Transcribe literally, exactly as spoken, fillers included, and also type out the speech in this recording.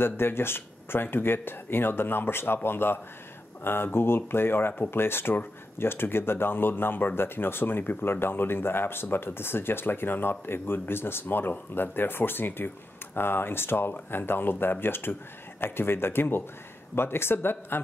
That they're just trying to get, you know, the numbers up on the uh, Google Play or Apple Play Store just to get the download number that, you know, so many people are downloading the apps. But this is just like, you know, not a good business model that they're forcing you to uh, install and download the app just to activate the gimbal. But except that, I'm